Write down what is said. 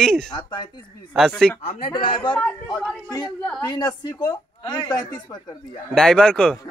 30? हाँ, 33 20। 80। हमने ड्राइवर और 380 को 333 पर कर दिया। ड्राइवर को।